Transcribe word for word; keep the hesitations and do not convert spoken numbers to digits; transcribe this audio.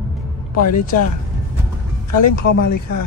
ปล่อยเลยจ้า คันเร่งคลอมาเลยค่ะ